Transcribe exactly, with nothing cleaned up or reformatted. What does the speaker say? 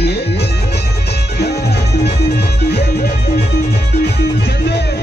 Chandu.